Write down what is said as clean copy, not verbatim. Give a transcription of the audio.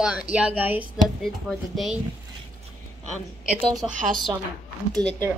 Yeah guys, that's it for today. It also has some glitter.